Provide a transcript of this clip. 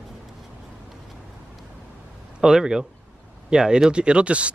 Oh, there we go. Yeah, it'll just